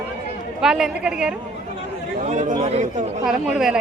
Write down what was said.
వాళ్ళు ఎందుకు అడిగారు? 13,000.